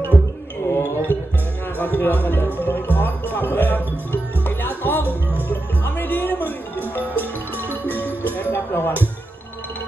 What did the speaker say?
โอ้ เจอหน้าก็เตือนกันเลย ไอ้คอนฝักเลย ไอ้ดาวทอง ทำไม่ดีนะมึง รับรางวัล